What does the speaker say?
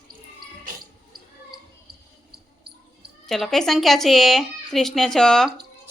ચલો, કઈ સંખ્યા છે? 30 ને 6.